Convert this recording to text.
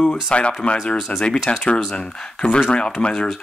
Site optimizers as A/B testers and conversion rate optimizers.